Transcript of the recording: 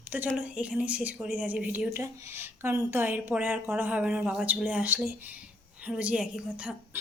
তো চলো এখানেই শেষ করে দিই আজকে ভিডিওটা, কারণ তো এরপরে আর করা হবে না, বাবা চলে আসলে রোজই একই কথা।